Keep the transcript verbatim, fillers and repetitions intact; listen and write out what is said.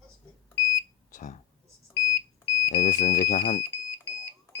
자, 그래서 이제 그냥 한.